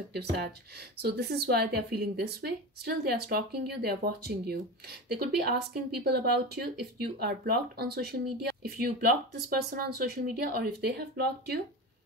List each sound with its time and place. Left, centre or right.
0.1 s speech: right